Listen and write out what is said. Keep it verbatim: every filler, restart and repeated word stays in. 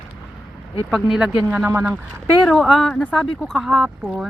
Eh, pag nilagyan nga naman ng... Pero, ah, nasabi ko kahapon,